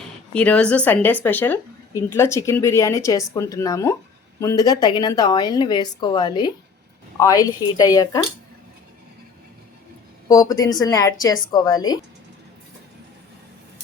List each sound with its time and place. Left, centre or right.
0.3 s speech: centre
10.2 s speech: centre